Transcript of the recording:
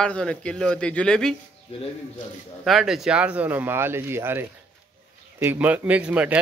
400 نے کلو۔ تے جلیبی؟ جلیبی بھی 450۔ 450 نا مال ہے جی ہر ایک۔ تے مکس مٹھائی۔